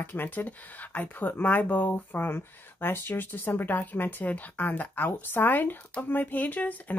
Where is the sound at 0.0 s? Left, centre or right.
Left.